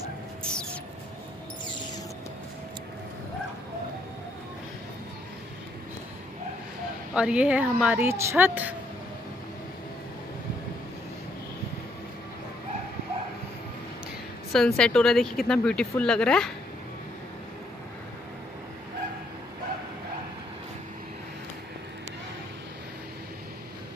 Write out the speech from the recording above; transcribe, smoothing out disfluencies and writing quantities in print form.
और ये है हमारी छत। सनसेट हो रहा है, देखिए कितना ब्यूटीफुल लग रहा है।